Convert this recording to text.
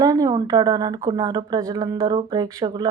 అలానే ఉంటాడు అని అనుకున్నారు ప్రజలందరూ, ప్రేక్షకులు.